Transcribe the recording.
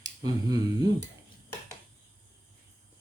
อือหือ